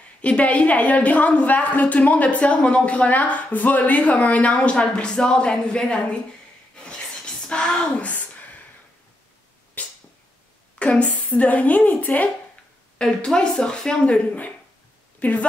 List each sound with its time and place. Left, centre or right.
0.2 s a woman's voice: left
6.8 s a sound: centre
8.1 s a sound: left
9.8 s cat: left
10.8 s a woman's voice: left
12.9 s speech: centre